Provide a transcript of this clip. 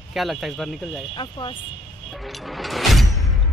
क्या लगता है इस बार निकल जाएगा? Of course.